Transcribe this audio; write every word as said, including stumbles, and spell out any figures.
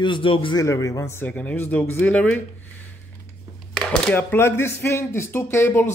Use the auxiliary, one second. I use the auxiliary. Okay, I plug this thing, these two cables.